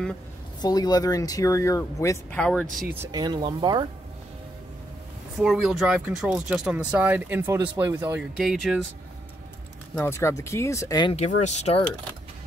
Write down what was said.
Fully leather interior with powered seats and lumbar. Four-wheel drive controls just on the side. Info display with all your gauges. Now let's grab the keys and give her a start.